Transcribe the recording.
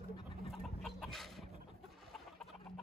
(no speech)